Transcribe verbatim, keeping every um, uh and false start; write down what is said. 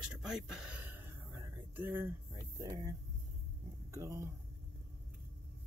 Extra pipe. Run it right there, right there. There we go.